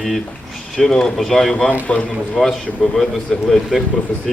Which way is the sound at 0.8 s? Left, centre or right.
Centre.